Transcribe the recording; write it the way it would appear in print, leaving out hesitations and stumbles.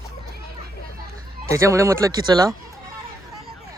त्याच्यामुळे म्हटलं की चला.